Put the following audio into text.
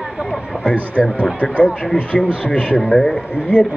Występu, tylko oczywiście usłyszymy jedno.